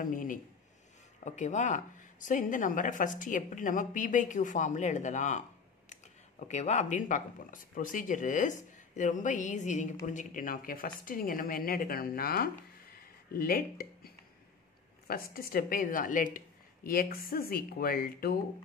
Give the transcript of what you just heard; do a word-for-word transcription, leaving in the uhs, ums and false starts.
Meaning, ஓகேவா? So இந்த நம்பரை ஃபஸ்ட்டு எப்படி நம்ம B by Q ஃபார்மில் எழுதலாம், ஓகேவா, அப்படின்னு பார்க்க போகிறோம். ப்ரொசீஜர் is, இது ரொம்ப ஈஸி, நீங்கள் புரிஞ்சுக்கிட்டேன்னா. ஓகே, ஃபஸ்ட்டு நீங்கள் நம்ம என்ன எடுக்கணும்னா, let, first ஸ்டெப்பே இதுதான். Let x is equal to.